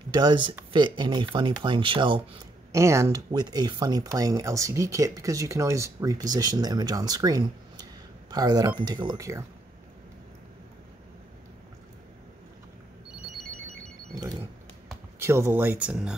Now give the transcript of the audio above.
does fit in a FunnyPlaying shell and with a FunnyPlaying LCD kit, because you can always reposition the image on screen. Power that up and take a look here. I'm going to kill the lights and